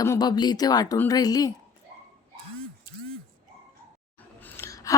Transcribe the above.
मग बबली इथे वाटून राहिली.